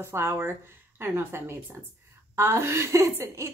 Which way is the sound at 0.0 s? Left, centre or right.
Right.